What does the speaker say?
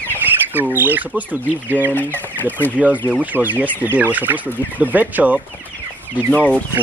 So we're supposed to give them the previous day, which was yesterday. We're supposed to give the vet shop did not open.